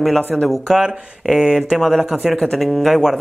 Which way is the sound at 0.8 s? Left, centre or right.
Centre.